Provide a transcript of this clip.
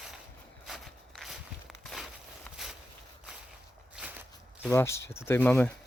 Zobaczcie, tutaj mamy.